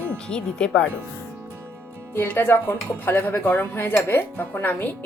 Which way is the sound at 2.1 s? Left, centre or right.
Left.